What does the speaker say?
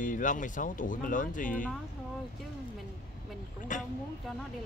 15, 16 tuổi mà lớn gì. Nó thôi chứ mình cũng đâu muốn cho nó đi.